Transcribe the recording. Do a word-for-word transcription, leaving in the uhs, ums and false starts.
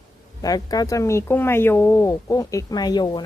แล้วก็จะมีกุ้งมาโย กุ้ง X มาโย